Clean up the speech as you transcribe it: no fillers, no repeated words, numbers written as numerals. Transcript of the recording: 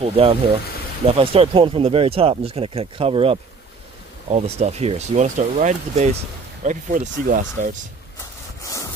Pull downhill. Now if I start pulling from the very top, I'm just going to kind of cover up all the stuff here. So you want to start right at the base, right before the sea glass starts.